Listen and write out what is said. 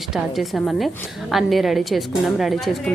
Start చేసామని అన్నీ ready చేసుకున్నాం. రెడీ చేసుకున్న.